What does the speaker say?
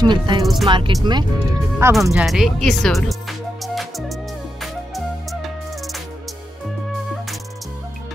मिलता है उस मार्केट में। अब हम जा रहे हैं इस ओर।